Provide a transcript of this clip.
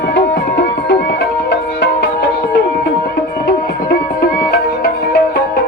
(no speech)